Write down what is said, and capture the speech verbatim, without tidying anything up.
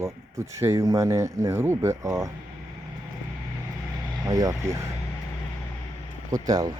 Тут ще й у мене не грубе, а, а як їх? Котел.